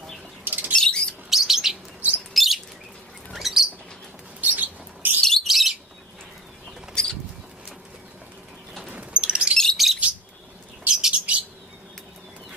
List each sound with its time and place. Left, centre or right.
0.4 s bird flight: right
0.7 s rodents: centre
1.3 s bird: centre
2.0 s bird: right
2.3 s bird: centre
4.4 s bird: right
5.2 s bird: centre
5.5 s bird: centre
6.9 s bird: centre
8.9 s a sound: right
9.8 s bird: centre